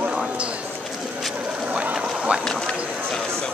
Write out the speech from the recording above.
Not? Why not? Why not?